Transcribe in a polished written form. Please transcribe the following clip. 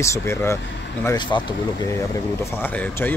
Per non aver fatto quello che avrei voluto fare. Cioè io